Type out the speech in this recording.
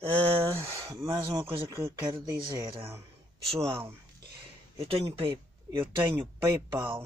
Mais uma coisa que eu quero dizer, pessoal, eu tenho PayPal.